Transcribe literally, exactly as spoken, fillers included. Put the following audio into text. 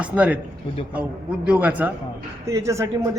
असणार आहेत उद्योग. उद्योगाचा, तर याच्यासाठी मध्ये.